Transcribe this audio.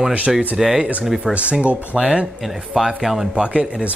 I want to show you today is going to be for a single plant in a 5-gallon bucket. It is